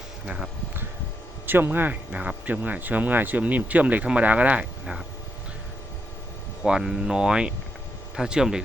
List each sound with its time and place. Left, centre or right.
1.5 s speech: right
6.6 s speech: centre